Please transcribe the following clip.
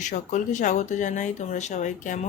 সকলকে স্বাগত জানাই। তোমরা সবাই কেমন?